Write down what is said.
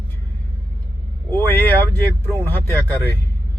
اوہ ایہہ آ وی جے بھرون ہتیا کرے۔